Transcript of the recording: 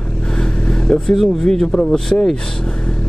Eu fiz um vídeo pra vocês.